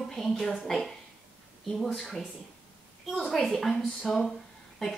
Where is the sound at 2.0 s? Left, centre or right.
Centre.